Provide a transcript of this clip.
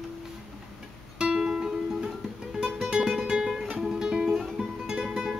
(no speech)